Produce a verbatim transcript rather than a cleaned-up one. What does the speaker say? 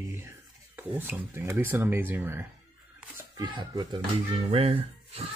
Pull something, at least an amazing rare. Let's be happy with the amazing rare.